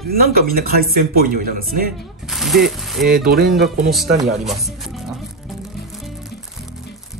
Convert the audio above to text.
なんかみんな海鮮っぽい匂いになるんですね。で、ドレンがこの下にあります。